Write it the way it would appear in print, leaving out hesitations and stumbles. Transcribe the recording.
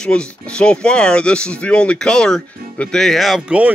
So far, this is the only color that they have going.